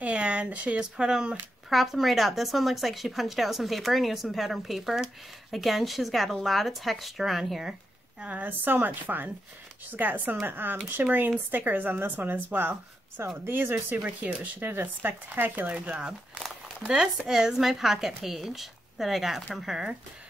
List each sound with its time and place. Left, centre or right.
0.0 s speech: centre
1.7 s speech: centre
8.2 s speech: right
15.7 s speech: centre